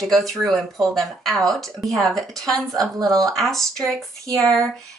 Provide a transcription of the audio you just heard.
To go through and pull them out. We have tons of little asterisks here.